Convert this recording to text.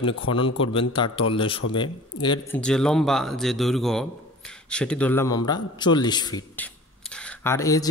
আপনি খনন করবেন তার তলদেশ হবে। এর যে লম্বা, যে দৈর্ঘ্য, সেটি ধরলাম আমরা 40 ফিট। আর এই যে